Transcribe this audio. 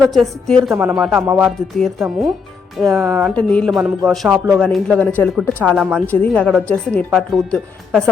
వచ్చేసి తీర్థం అనమాట, అమ్మవారిది తీర్థము. అంటే నీళ్లు మనం షాప్లో కానీ ఇంట్లో కానీ చల్లుకుంటే చాలా మంచిది. ఇంకా అక్కడ వచ్చేసి నిప్పట్లు.